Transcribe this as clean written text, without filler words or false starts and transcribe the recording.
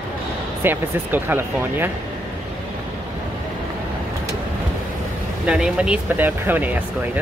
San Francisco, California. No name on these, but they're Kone escalators.